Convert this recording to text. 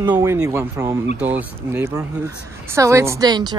Know anyone from those neighborhoods. So it's dangerous.